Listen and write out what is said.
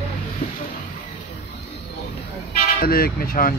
पहले एक निशान।